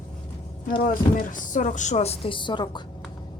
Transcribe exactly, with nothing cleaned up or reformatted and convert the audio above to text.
Розмір сорок шість, сорок.